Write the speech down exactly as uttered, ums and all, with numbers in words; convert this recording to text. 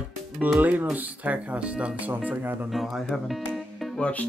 Linus Tech has done something, I don't know. I haven't watched.